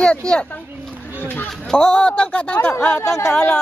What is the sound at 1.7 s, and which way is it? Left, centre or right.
A child's voice, centre.